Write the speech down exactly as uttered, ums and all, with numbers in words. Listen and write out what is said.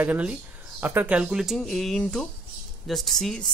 Diagonally. After calculating A into, just see.